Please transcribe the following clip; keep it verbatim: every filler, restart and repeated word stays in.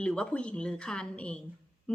หรือว่าผู้หญิงเลอค่านั่นเอง